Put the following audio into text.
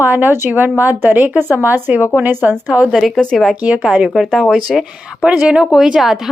માનવ જીવનમાં દરેક સમાજ સેવકો અને સંસ્થાઓ દરેક સેવાકીય કાર્યો કરતા હોય છે, પણ જેનો કોઈ જ આધાર.